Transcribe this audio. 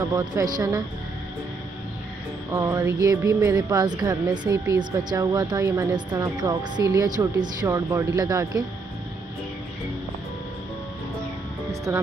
बहुत फैशन है। और ये भी मेरे पास घर में से ही पीस बचा हुआ था, ये मैंने इस तरह फ्रॉक सी लिया, छोटी सी शॉर्ट बॉडी लगा के इस तरह।